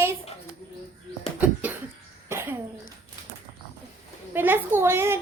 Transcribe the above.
പിന്നെ സ്കൂളിൽ.